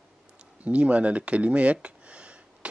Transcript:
نیمانە لە کەلیمەیەک.